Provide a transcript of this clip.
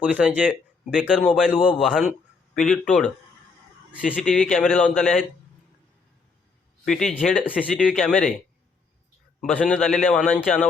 Police ठाण्याचे baker mobile व वाहन पीडित तोड CCTV कॅमेरे लावण्यात आले आहेत. PTZ CCTV कॅमेरे बसवण्यात आलेल्या वाहनांचे अनावरण.